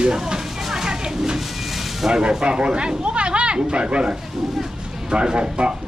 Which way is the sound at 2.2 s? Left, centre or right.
Right.